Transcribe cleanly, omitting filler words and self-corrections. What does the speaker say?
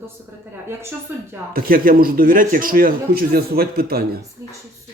До секретаря. Якщо суддя, Так як я можу довіряти, якщо я хочу з'ясувати питання? Слідчий.